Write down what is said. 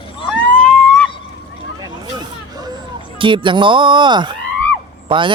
กรีดหยังน้อ ปลา